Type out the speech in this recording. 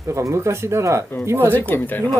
だから昔なら、今でみたいな。